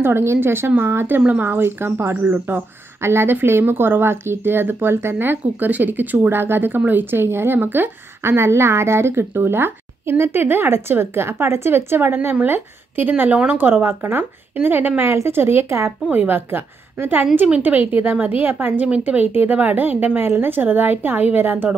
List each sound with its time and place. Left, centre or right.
0.0 s a woman's voice: right